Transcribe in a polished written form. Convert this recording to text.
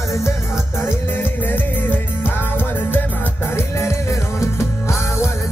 Agua de tema, tarilerilerilerón, agua de.